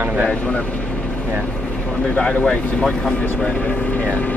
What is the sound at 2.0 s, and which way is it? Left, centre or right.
Speech, centre.